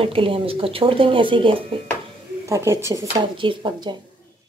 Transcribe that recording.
Minute के लिए हम इसको छोड़ देंगे ऐसे ही गैस पे, ताकि अच्छे से सारी चीज़ पक जाए।